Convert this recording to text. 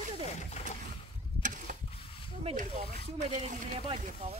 من خوابه شو مدل دیگه باید خوابه.